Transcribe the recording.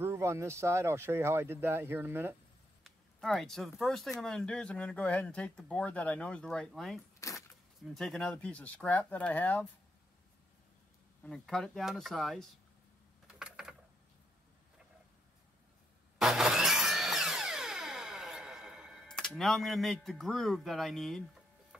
Groove on this side. I'll show you how I did that here in a minute. All right, so the first thing I'm going to do is I'm going to go ahead and take the board that I know is the right length. I'm going to take another piece of scrap that I have. I'm going to cut it down to size. And now I'm going to make the groove that I need.